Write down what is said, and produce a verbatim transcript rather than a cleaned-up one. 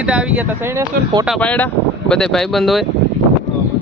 આવી ગયા હતા શરણેશ્વર, ફોટા પાડ્યા બધે ભાઈબંધોએ.